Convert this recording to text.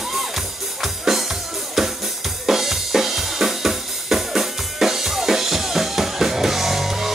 (no speech)